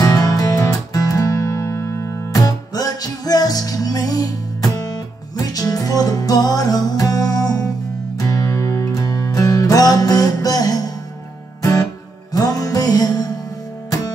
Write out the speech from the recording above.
But you rescued me from reaching for the bottom, brought me back from being.